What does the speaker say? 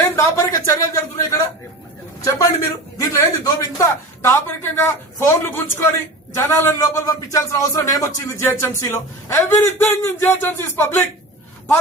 ఏం దాపరిక చర్యలు జరుగుతున్నాయి ఇక్కడ చెప్పండి మీరు. దీంట్లో ఏంది ఇంత దాపరికంగా ఫోన్లు గుంజుకొని జనాలను లోపల పంపించాల్సిన అవసరం ఏమొచ్చింది జిహెచ్ఎంసీలో? Everything in GHMC is public.